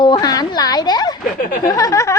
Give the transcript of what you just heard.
หารหลายเด้